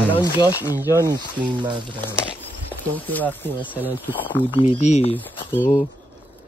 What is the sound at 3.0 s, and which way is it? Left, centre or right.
Speech, centre.